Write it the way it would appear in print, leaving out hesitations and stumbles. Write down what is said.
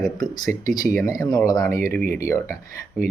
അകത്ത് സെറ്റ് ചെയ്യുന്നത് എന്നുള്ളതാണ് ഈ ഒരു വീഡിയോ കേട്ടോ.